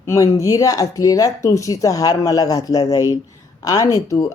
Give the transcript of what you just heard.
मंजिरा असलेला तुळशीचा हार मला घातला जाईल आणि तू.